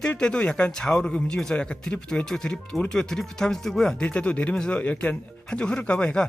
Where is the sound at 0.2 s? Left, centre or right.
Centre.